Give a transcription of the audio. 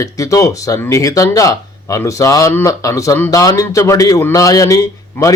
శక్తితో సన్నిహితంగా అనుసంధానించబడి ఉన్నాయని.